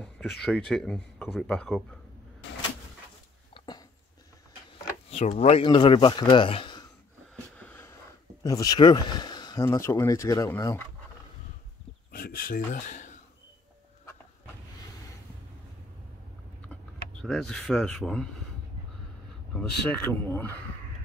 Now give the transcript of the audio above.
Just treat it and cover it back up. So right in the very back of there, we have a screw, and that's what we need to get out now. So you see that? So there's the first one, and the second one.